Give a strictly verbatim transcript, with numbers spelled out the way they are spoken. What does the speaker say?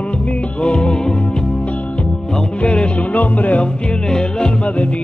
Conmigo, aunque eres un hombre, aún tiene el alma de niño.